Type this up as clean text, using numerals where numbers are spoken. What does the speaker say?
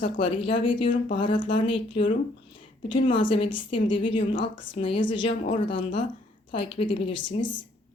Sarımsakları ilave ediyorum. Baharatlarını ekliyorum. Bütün malzeme listemi de videomun alt kısmına yazacağım. Oradan da takip edebilirsiniz.